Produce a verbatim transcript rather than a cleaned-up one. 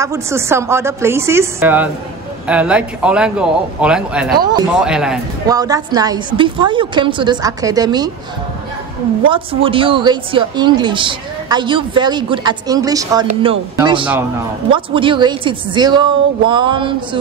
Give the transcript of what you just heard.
Traveled to some other places? Uh, uh, like Olango, Olango Island, Oh. small island. Wow, that's nice. Before you came to this academy, what would you rate your English? Are you very good at English or no? No, no, no. What would you rate it? Zero, one, two.